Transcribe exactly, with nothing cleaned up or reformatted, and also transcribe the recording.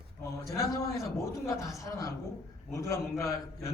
어, 재난 상황에서 모두가 다 살아나고 모두가 뭔가 연